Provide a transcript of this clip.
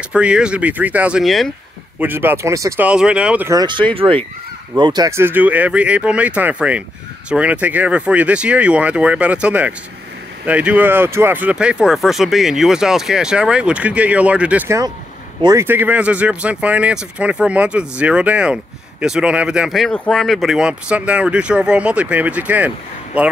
Per year is going to be 3,000 yen, which is about $26 right now with the current exchange rate. Road tax is due every April, May timeframe. So we're going to take care of it for you this year. You won't have to worry about it till next. Now you do have two options to pay for it. First one being US dollars cash outright, which could get you a larger discount, or you can take advantage of 0% financing for 24 months with zero down. Yes, we don't have a down payment requirement, but if you want something down, reduce your overall monthly payments, you can. A lot of